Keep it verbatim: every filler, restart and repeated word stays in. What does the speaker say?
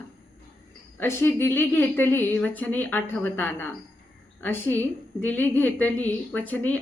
अशी दिली घेतली वचने आठवताना, अशी दिली घेतली वचने.